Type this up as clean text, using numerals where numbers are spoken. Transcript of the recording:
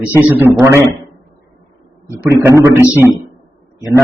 விசேஷத்துக்கு போனேன், இப்படி கண் பட்டுருச்சு, என்ன.